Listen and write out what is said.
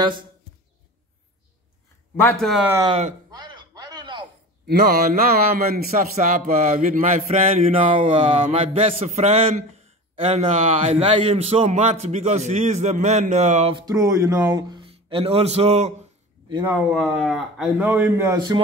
Yes. But Where are you now? No, now I'm in Sapsap with my friend, my best friend, and I like him so much because he is the man of true, and also, I know him.